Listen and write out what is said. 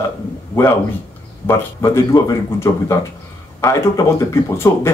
Where are we? But they do a very good job with that. I talked about the people. So the